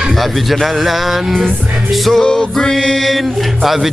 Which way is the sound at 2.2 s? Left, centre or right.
Left.